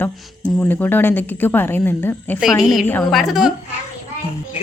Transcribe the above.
കേട്ടോ. ഉണ്ണിക്കൂട്ടം അവിടെ എന്തൊക്കെയൊക്കെയോ പറയുന്നുണ്ട്. ഫൈനലി അവൾ വന്നു.